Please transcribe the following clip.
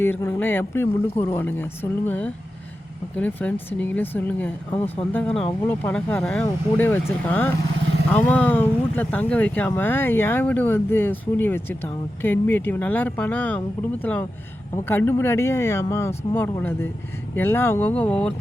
இருக்கணுங்களா எப்படி முன்னுக்கு வருவானுங்க சொல்லுங்கள் மக்களே? ஃப்ரெண்ட்ஸ் நீங்களே சொல்லுங்கள். அவன் சொந்தக்காரன் அவ்வளோ பணக்காரன், அவன் கூடயே வச்சுருக்கான். அவன் வீட்டில் தங்க வைக்காமல் என் வீடு வந்து சூனியம் வச்சுட்டான். அவன் கென்மிட்டி நல்லா இருப்பானா? அவன் குடும்பத்தில் அவன் கண்ணு முன்னாடியே என் அம்மா சும்மா விடக்கூடாது. எல்லாம் அவங்கவுங்க ஒவ்வொருத்தர்.